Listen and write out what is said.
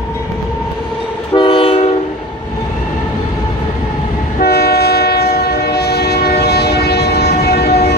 (no speech)